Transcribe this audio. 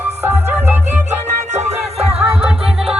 সজনীকে।